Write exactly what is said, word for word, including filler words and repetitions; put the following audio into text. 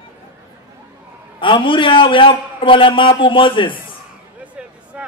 Amuria, we have Honorable Mabu Moses.